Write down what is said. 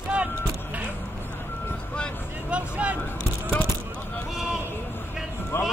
Well.